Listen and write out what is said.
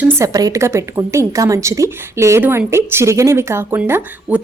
సెపరేట్గా పెట్టుకుంటే ఇంకా మంచిది. లేదు అంటే చిరిగినవి కాకుండా.